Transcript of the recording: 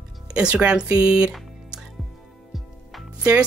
Instagram feed. There's